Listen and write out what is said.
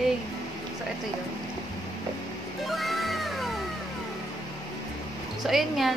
So, ito yun. So, ayun nga.